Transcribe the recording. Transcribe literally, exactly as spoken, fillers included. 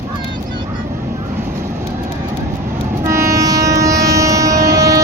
(no speech)